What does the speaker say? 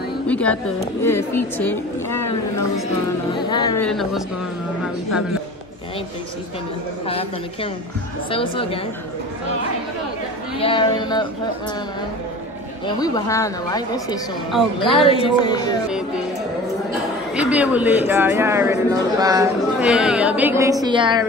We got the feet check. Y'all already know what's going on. Y'all already know what's going on. How we popping up. I ain't think she finna high up on the camera. So what's up, gang? Y'all already know. And we behind the light. That shit showing. Oh, God, it's horrible. It been with lit, y'all. Y'all already know the vibe. Yeah, big shit, y'all already.